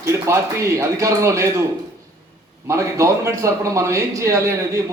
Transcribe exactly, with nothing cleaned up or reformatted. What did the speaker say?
ఇది పార్టీ అధికారంలో లేదు, మనకి గవర్నమెంట్ తరపున మనం ఏం చేయాలి అనేది.